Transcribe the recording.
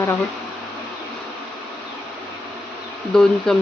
आहोत. 2 चमचे.